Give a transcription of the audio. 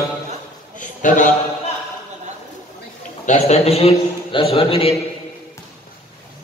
Step up. Last time to shoot. Last 1 minute.